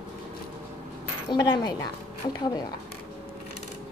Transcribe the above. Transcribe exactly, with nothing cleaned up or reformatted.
But I might not. I'm probably not.